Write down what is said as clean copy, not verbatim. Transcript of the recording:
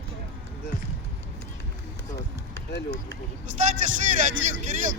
Де? Так, Еліот виходить. Ну станьте шире один, Кирилл.